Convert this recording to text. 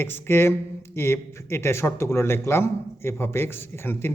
এক্সকে এফ, এটা শর্তগুলো লিখলাম, F of x, এখানে তিন।